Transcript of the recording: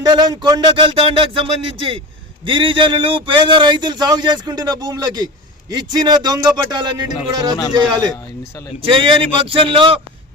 మండలం కొండకల్ తాండాకు సంబంధించి గిరిజనులు, పేద రైతులు సాగు చేసుకుంటున్న భూములకి ఇచ్చిన దొంగ పట్టాలన్నింటిని కూడా రద్దు చేయాలి. చేయని పక్షంలో